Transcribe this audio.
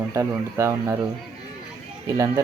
వంటలు వండుతూ ఉన్నారు. వీళ్ళందరూ.